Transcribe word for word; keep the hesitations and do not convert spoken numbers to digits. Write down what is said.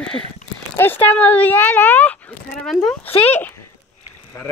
Estamos bien, ¿eh? ¿Está grabando? Sí.